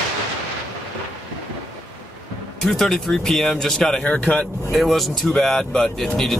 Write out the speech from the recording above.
2:33 p.m., just got a haircut. It wasn't too bad, but it needed